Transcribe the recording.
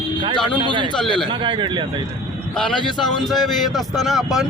जाणून बुजून चाललेलं आहे. काय घडली आता इथे? तानाजी सावंत साहेब हे येत असताना आपण.